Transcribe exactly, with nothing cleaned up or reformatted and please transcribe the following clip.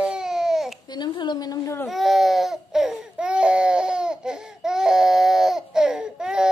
Minum dulu, minum dulu.